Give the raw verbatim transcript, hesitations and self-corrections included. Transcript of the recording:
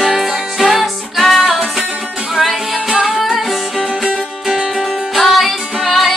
'Cause they're just girls breaking hearts. Eyes bright.